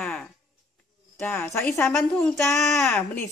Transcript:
จ้า สาวอีสานบ้านทุ่งจ้า มื้อนี้